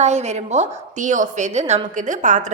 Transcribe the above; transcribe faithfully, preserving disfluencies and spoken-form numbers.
ആയി വരുമ്പോൾ തീ ഓഫ് ചെയ്ത് നമുക്കിത് പാത്രം.